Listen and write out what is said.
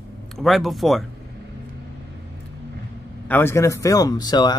Right before. I was going to film, so